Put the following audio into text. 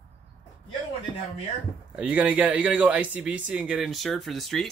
The other one didn't have a mirror. Are you gonna go ICBC and get it insured for the street?